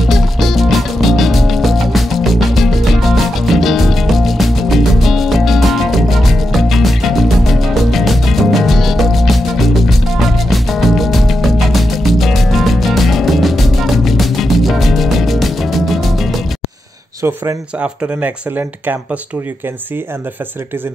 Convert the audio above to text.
So friends, after an excellent campus tour, you can see, and the facilities in